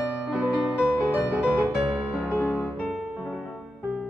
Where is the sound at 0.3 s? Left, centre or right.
Centre.